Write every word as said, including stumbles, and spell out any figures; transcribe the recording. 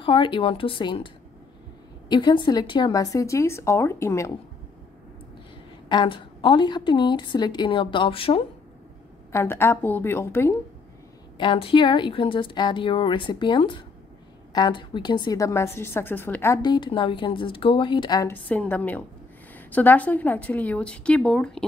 Where you want to send. You can select here messages or email, and all you have to need, select any of the option and the app will be open. And here you can just add your recipient, and we can see the message successfully added. Now you can just go ahead and send the mail. So that's how you can actually use keyboard.